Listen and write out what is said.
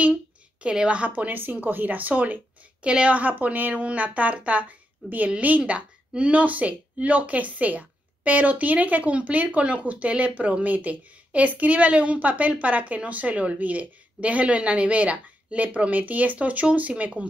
Que le vas a poner 5 girasoles, que le vas a poner una tarta bien linda, no sé, lo que sea. Pero tiene que cumplir con lo que usted le promete. Escríbelo en un papel para que no se le olvide. Déjelo en la nevera. Le prometí esto, Ochún, si me